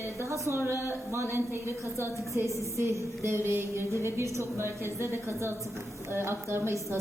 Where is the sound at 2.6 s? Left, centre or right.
Right.